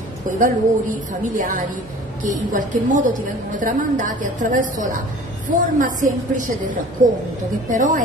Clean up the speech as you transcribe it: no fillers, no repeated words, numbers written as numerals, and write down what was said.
Quei valori familiari che in qualche modo ti vengono tramandati attraverso la forma semplice del racconto, che però